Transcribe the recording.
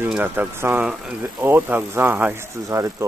人がたくさん輩出されと。